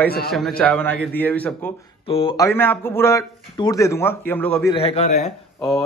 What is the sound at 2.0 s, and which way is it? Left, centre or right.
Speech, left.